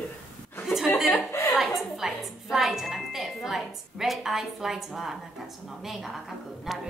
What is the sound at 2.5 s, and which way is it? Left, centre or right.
Wind chime, centre.